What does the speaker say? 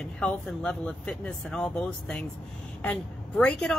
and health and level of fitness and all those things, and break it